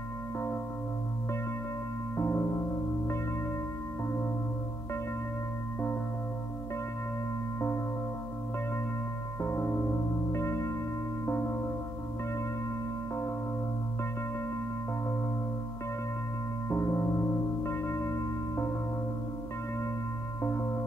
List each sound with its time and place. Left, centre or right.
2.1 s music: left
9.4 s music: left
16.6 s music: left